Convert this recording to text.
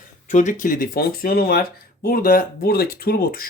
Çocuk kilidi fonksiyonu var. Buradaki turbo tuşu.